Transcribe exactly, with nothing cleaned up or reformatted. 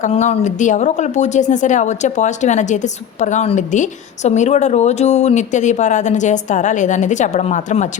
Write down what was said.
రకంగా ఉండిద్ది. ఎవరో ఒకరు పూజ చేసినా సరే ఆ వచ్చే పాజిటివ్ ఎనర్జీ అయితే సూపర్గా ఉండిద్ది. సో మీరు కూడా రోజు నిత్య దీపారాధన చేస్తారా లేదా అనేది చెప్పడం మాత్రం మర్చి.